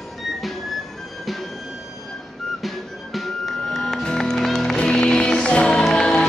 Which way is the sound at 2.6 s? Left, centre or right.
Centre.